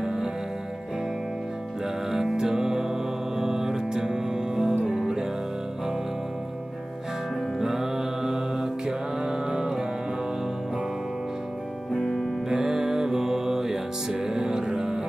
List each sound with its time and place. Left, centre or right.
0.0 s music: centre
2.0 s music: centre
7.5 s music: centre
11.9 s music: centre
12.6 s music: centre